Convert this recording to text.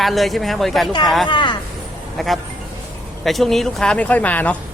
ารเลยใช่ไหมฮะบริการลูกค้า ค่ะ นะครับ แต่ช่วงนี้ลูกค้าไม่ค่อยมาเนาะ